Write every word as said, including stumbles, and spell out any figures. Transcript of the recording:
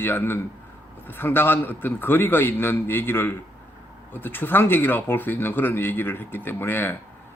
않는 상당한 어떤 거리가 있는 얘기를 어떤 추상적이라고 볼 수 있는 그런 얘기를 했기 때문에.